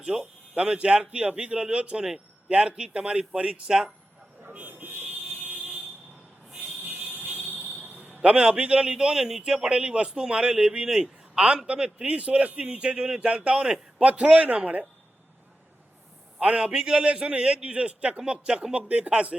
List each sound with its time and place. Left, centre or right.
0.0 s a man's voice: centre
3.7 s speech: centre
4.5 s buzzer: right
5.4 s vehicle: right
7.3 s vehicle: right
7.9 s a man's voice: right
16.4 s a man's voice: right